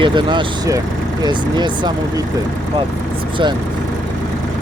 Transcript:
11 jest niesamowity. Patrz, sprzęt.